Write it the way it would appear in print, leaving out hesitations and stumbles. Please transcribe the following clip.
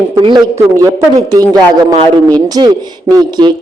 பிள்ளைக்கும் எப்படி தீங்காக மாறும் என்று நீ.